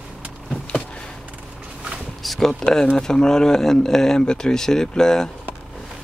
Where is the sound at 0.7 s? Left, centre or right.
Centre.